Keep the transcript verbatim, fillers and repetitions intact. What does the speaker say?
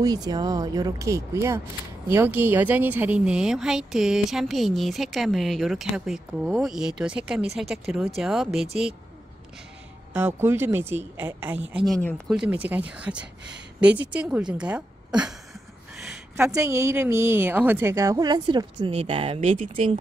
보이죠? 요렇게 있고요. 여기 여전히 잘 있는 화이트 샴페인이 색감을 요렇게 하고 있고, 얘도 색감이 살짝 들어오죠. 매직 어, 골드 매직, 아, 아니, 아니, 아니요. 골드 매직 아니요. 갑자기 매직잼 골드인가요? 갑자기 얘 이름이 어, 제가 혼란스럽습니다. 매직잼.